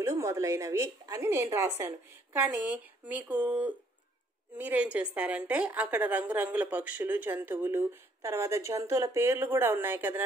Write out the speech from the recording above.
మొదలైనవి అని నేను రాశాను. కానీ మీరేం చేస్తారంటే అక్కడ రంగురంగుల పక్షులు, జంతువులు, తర్వాత జంతువుల పేర్లు కూడా ఉన్నాయి కదా.